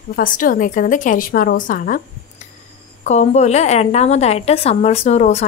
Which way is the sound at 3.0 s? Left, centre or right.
Left.